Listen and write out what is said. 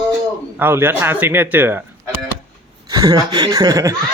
เอาเหลือทา signature อะไรนะ